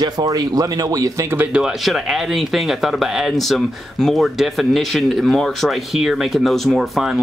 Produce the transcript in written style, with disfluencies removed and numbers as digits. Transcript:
Jeff Hardy. Let me know what you think of it. Should I add anything? I thought about adding some more definition marks right here, making those more fine.